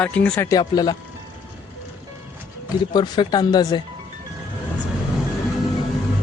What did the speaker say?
पार्किंगसाठी आपल्याला किती परफेक्ट अंदाज आहे.